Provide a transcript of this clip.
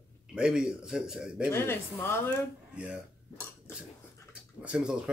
Maybe. And they smaller. Yeah. Cinnamon Toast.